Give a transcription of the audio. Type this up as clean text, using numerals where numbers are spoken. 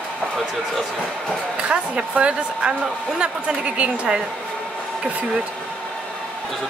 Als jetzt aussieht. Krass, ich habe voll das andere, hundertprozentige Gegenteil gefühlt. Das